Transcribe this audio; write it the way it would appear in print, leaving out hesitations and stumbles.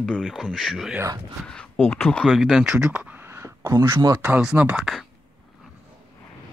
Böyle konuşuyor ya. Ortaokula giden çocuk konuşma tarzına bak.